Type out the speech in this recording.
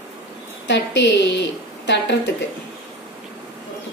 தட்டுறதுக்கு.